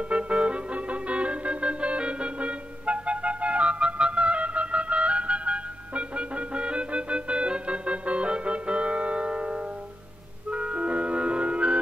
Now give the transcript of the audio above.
(no speech)